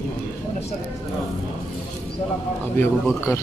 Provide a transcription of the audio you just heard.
Abi Abu Bakar.